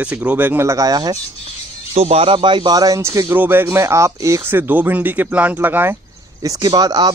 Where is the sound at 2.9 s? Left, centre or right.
Right.